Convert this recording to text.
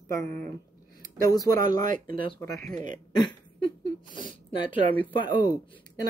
Fine. That was what I liked, and that's what I had. Not trying to be fun. Oh, and